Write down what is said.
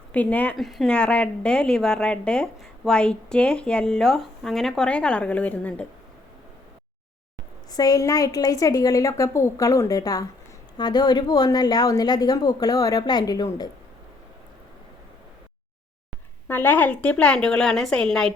പിന്നെ red, liver red, white, yellow, അങ്ങനെ കുറേ കളറുകൾ വരുന്നുണ്ട്. സെയിലിനായിട്ടുള്ള ഈ ചെടികളിലൊക്കെ പൂക്കളും ഉണ്ട് കേട്ടോ. അത് ഒരു പൂവൊന്നല്ല, ഒന്നിലധികം പൂക്കൾ ഓരോ പ്ലാന്റിലും ഉണ്ട്. നല്ല ഹെൽത്തി പ്ലാന്റുകളാണ് സെയിലിനായിട്ട്.